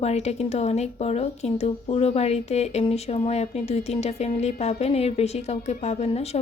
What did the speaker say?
বাড়িটা কিন্তু অনেক বড়, কিন্তু পুরো বাড়িতে এমনি সময় আপনি 2-3টা ফ্যামিলি পাবেন, এর বেশি কাউকে পাবেন না। সব।